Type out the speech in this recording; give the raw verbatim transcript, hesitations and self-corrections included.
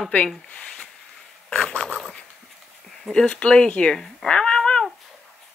Jumping. Just play here.